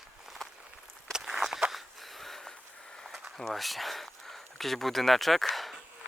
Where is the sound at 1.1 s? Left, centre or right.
Centre.